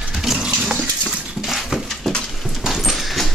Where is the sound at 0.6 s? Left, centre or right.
Centre.